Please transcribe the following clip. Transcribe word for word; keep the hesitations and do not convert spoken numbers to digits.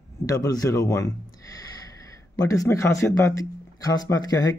double zero one. But इसमें खासियत बात खास बात क्या है?